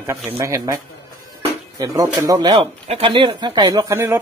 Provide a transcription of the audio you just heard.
ครับเห็นไหมเห็นไหม เห็นรถเป็นรถแล้วไอ้คันนี้ถ้าไก่รถคันนี้รถ